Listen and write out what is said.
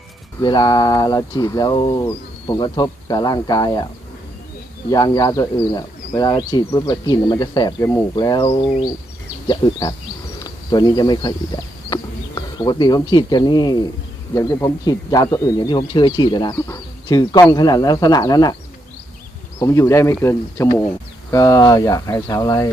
เวลาเราฉีดแล้วผลกระทบกับร่างกายอ่ะ ยางยาตัวอื่นอ่ะ เวลาเราฉีดปุ๊บกลิ่นมันจะแสบจมูกแล้วจะอึดอัด ตัวนี้จะไม่ค่อยอึดอัด ปกติผมฉีดกันนี่ อย่างที่ผมฉีดยาตัวอื่น อย่างที่ผมเคยฉีดอะนะถือกล้องขนาดลักษณะนั้นอ่ะ ผมอยู่ได้ไม่เกินชั่วโมง ก็อยากให้ชาวไร่